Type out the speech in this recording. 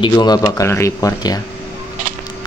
Jadi gue nggak bakalan report ya.